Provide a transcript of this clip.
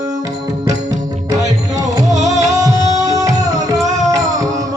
ऐका हो.